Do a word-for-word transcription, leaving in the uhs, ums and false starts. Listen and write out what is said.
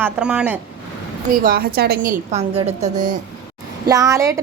മാത്രമാണ് വിവാഹ ചടങ്ങിൽ പങ്കെടുത്തത്. ലാലേട്ടൻ.